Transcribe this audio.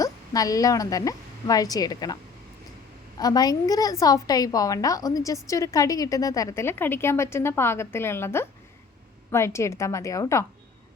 നല്ലവണ്ണം തന്നെ വഴറ്റിയെടുക്കണം. ഭയങ്കര സോഫ്റ്റായി പോവണ്ട, ഒന്ന് ജസ്റ്റ് ഒരു കടി കിട്ടുന്ന തരത്തിൽ കടിക്കാൻ പറ്റുന്ന പാകത്തിലുള്ളത് വഴറ്റിയെടുത്താൽ മതിയാവും കേട്ടോ.